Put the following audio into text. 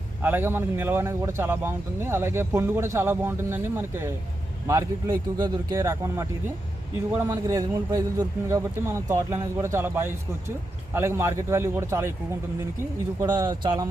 అలాగే మనకి నిల్వ అనేది కూడా చాలా బాగుంటుంది. అలాగే పండు కూడా చాలా బాగుంటుందండి. మనకి మార్కెట్లో ఎక్కువగా దొరికే రకం అనమాట ఇది. ఇది కూడా మనకి రీజనబుల్ ప్రైస్లో దొరుకుతుంది కాబట్టి మనం తోటలు అనేది కూడా చాలా బాగా వేసుకోవచ్చు. అలాగే మార్కెట్ వాల్యూ కూడా చాలా ఎక్కువగా ఉంటుంది దీనికి. ఇది కూడా చాలా.